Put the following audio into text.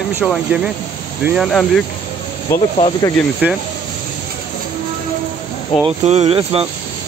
İnmiş olan gemi dünyanın en büyük balık fabrika gemisi. Ortalığı resmen.